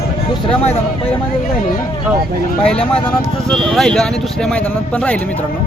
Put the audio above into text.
दुसऱ्या मैदानात, पहिल्या मैदानात राहिलं ना? पहिल्या मैदानातच राहिलं आणि दुसऱ्या मैदानात पण राहिलं मित्रांनो.